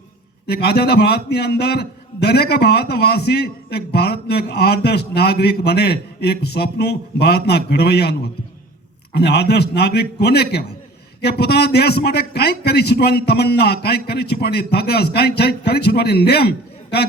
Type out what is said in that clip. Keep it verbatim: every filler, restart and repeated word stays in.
એક આઝાદ ભારતની અંદર દરેક ભારતવાસી એક ભારતનો એક આદર્શ નાગરિક બને, એક સ્વપ્ન ભારતના ઘડવૈયાનું હતું. અને આદર્શ નાગરિક કોને કહેવાય? કે પોતાના દેશ માટે કંઈક કરી છૂટવાની તમન્ના, કંઈક કરી છૂટવાની ધગશ, કંઈક કરી છૂટવાની નેમ, કંઈક.